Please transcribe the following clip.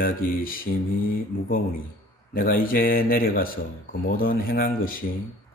죄악이 심히 무거우니 내가 이제 내려가서 그 모든 행한 것이.